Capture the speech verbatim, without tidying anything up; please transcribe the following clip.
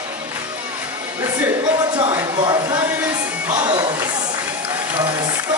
Let's hear it one more time for our fabulous models. From